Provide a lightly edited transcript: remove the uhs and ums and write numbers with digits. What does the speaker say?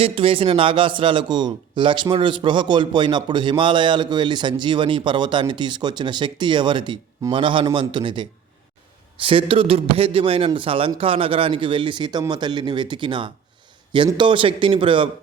వేసిన నాగాస్త్రాలకు లక్ష్మణుడు స్పృహ కోల్పోయినప్పుడు హిమాలయాలకు వెళ్ళి సంజీవని పర్వతాన్ని తీసుకొచ్చిన శక్తి ఎవరిది? మన హనుమంతునిదే. శత్రు దుర్భేద్యమైన లంకా నగరానికి వెళ్ళి సీతమ్మ తల్లిని వెతికిన ఎంతో శక్తిని